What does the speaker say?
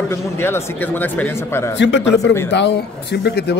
Mundial, así que es buena experiencia para Siempre te lo he preguntado, siempre que te veo.